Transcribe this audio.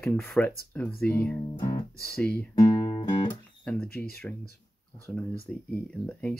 Second fret of the C and the G strings, also known as the E and the A.